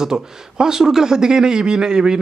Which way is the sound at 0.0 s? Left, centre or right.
Centre.